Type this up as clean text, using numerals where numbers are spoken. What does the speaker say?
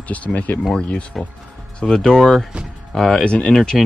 just to make it more useful. So the door is an interchangeable.